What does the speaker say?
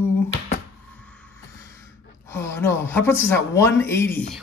Oh no, that puts us at 180.